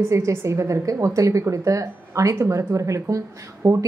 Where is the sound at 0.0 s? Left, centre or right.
Right.